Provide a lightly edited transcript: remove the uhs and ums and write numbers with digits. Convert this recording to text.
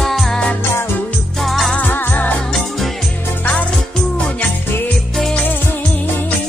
Lautan, taru punya kepeng.